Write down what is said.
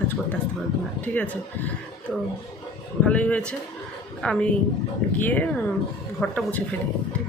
কাজ করতে আসতে পারবে না, ঠিক আছে? তো ভালোই হয়েছে, আমি গিয়ে ঘরটা মুছে ফেলি, ঠিক।